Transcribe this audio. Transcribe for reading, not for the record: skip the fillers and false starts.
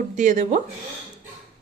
দিয়ে দেব।